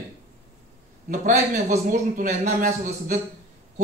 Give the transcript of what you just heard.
Направихме възможното на една място да седят.